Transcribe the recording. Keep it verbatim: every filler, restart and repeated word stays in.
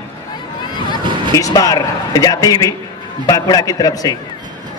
इस बार जाते हुए बांकुड़ा की तरफ से।